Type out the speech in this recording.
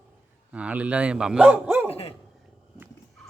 ആളില്ലാതെ ഞാൻ അമ്മ.